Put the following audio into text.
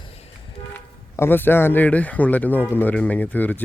അപ്പോൾ standard bullet നോക്കുന്നവരുണ്ടെങ്കിൽ.